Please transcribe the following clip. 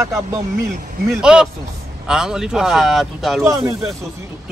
Ka ban m 1000 pesos. Ah, li twò chè. Ah, tout a loco. 3000 pesos, wi.